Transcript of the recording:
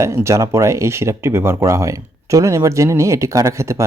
জ্বালা পোড়ায় এই সিরাপটি ব্যবহার করা হয়। চলুন এবার জেনে নিই এটি কারা খেতে পারে।